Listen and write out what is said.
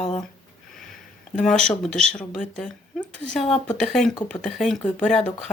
Думаю, що будеш робити? Ну, то взяла потихеньку, потихеньку і порядок.